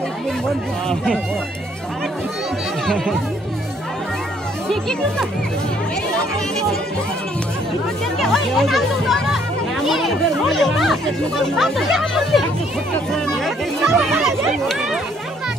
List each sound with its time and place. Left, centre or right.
0.8 s speech: centre
8.2 s speech: centre
13.7 s speech: centre